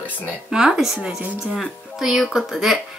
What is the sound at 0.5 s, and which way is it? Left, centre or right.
Speech, centre.